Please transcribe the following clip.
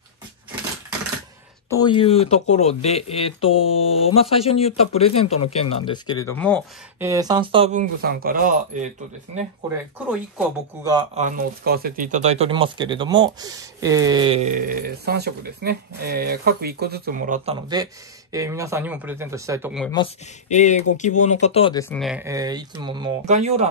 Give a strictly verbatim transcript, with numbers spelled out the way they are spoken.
というところで、えっと、まあ、最初に言ったプレゼントの件なんですけれども、えー、サンスター文具さんから、えっとですね、これ、黒いっこは僕が、あの、使わせていただいておりますけれども、えー、さん色ですね、えー、各いっこずつもらったので、えー、皆さんにもプレゼントしたいと思います。えー、ご希望の方はですね、えー、いつもの概要欄